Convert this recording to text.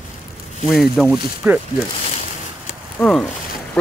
We ain't done with the script yet.